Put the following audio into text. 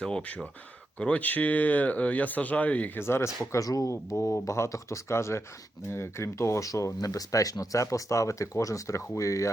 Общого. Коротше, я сажаю їх і зараз покажу, бо багато хто скаже, крім того, що небезпечно це поставити, кожен страхує.